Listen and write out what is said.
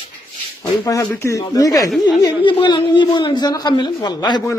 Waaw, yumpaañ Habib kii ñii kay ñii bu ngeen leen gisee nag xam ne leen wallaahi bu ngeen.